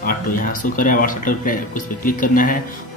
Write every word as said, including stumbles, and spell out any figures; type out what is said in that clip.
Auto यहाँ show कर रहा है व्हाट्सएप ऑटो रिप्लाई, आपको इस पर क्लिक करना है।